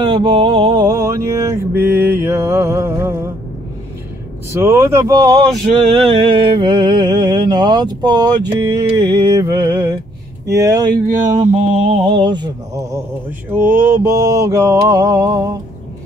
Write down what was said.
Niebo niech bije. Cud Bożywy nad podziwy, jej wielmożność uboga.